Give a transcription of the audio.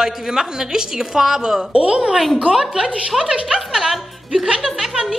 Leute, wir machen eine richtige Farbe. Oh mein Gott, Leute, schaut euch das mal an. Wir können das einfach nicht.